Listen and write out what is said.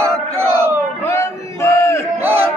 Vande.